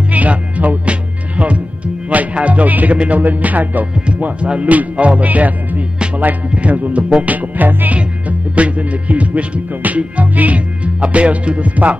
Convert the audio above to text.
Not holding, like hydro, nigga me no letting me high go. Once I lose all audacity, my life depends on the vocal capacity. It brings in the keys, wish become geeks. G's. I bears to the spot.